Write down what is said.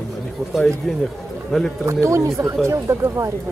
Не хватает денег на электроэнергию, Кто не захотел договариваться?